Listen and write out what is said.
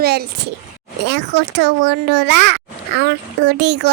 বলছি। দেখো তো বন্ধুরা, আমার রুটি।